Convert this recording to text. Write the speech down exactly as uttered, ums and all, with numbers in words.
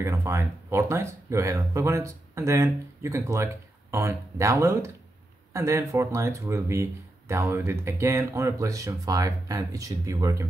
You're gonna find Fortnite, go ahead and click on it, and then you can click on download, and then Fortnite will be downloaded again on your PlayStation five, and it should be working.